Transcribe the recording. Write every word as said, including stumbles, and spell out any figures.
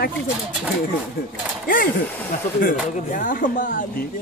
Yes.